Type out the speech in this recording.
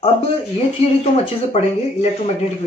अब ये थियरी तो हम अच्छे से पढ़ेंगे इलेक्ट्रोमैग्नेटिक।